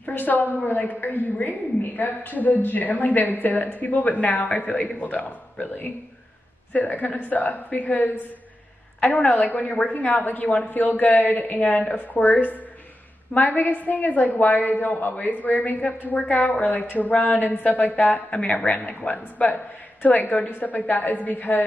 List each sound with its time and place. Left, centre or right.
0.0 s a woman's voice: left
9.3 s a woman's voice: left
18.7 s a woman's voice: left